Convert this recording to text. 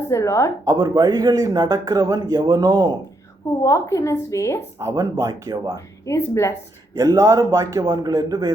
The Lord. அவர் வழிகளில் நடக்கிறவன் எவனோ, Who walk in his ways அவன் பாக்கியவான். Is blessed. எல்லாரும் பாக்கியவான்கள் என்று.